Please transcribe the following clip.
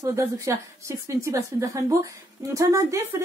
པོ་ག་ཟུག་ཤ་ཤིག་སྤིན་ཅི་བ་སྤིན་ཟེར་ཁན་བོ་ཆ་ན་དེ་ཕི་